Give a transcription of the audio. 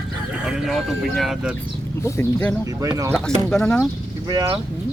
Ano nyo, tubig niya agad. Oh, tindi, no? Iba yun, no? Lakas ng gano'n na. Iba yan.